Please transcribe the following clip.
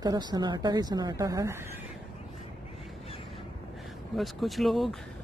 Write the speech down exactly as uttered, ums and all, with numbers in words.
तरफ सन्नाटा ही सन्नाटा है, बस कुछ लोग।